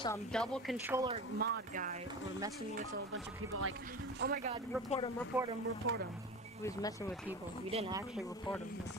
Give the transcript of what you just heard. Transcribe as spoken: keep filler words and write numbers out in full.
Some double controller mod guy were messing with a bunch of people like, oh my god, report him, report him, report him. He was messing with people. We didn't actually report him.